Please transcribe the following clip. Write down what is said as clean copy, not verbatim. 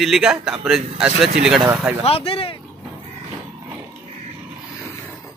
ଚିଲିକା, ତାପରେ ଆସିବା ଚିଲିକା ଢାବା ଖାଇବା।